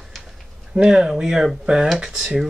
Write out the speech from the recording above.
Now we are back to